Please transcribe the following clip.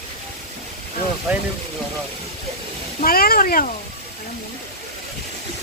5 நிமிஷம். മലയാളം അറിയാമോ?